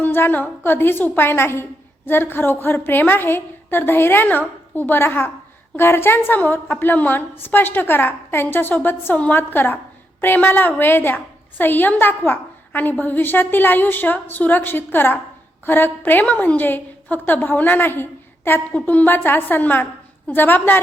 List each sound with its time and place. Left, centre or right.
0.0 s a woman's voice: left